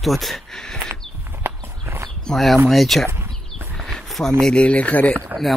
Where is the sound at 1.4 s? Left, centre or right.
Right.